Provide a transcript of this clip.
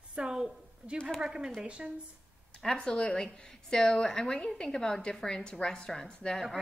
So do you have recommendations? Absolutely. So I want you to think about different restaurants that